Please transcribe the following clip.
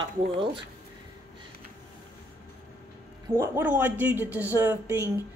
World? What do I do to deserve being